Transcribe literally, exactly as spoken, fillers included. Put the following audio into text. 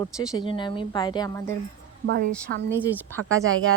করছে, সেই জন্য আমি বাইরে আমাদের বাড়ির সামনে যে ফাঁকা জায়গা।